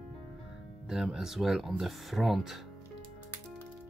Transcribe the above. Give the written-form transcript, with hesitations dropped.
them as well on the front.